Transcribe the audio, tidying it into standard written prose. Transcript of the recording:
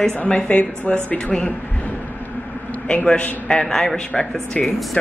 On my favorites list between English and Irish breakfast tea.